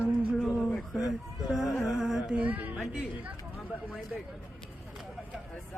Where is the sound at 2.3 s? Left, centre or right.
Right.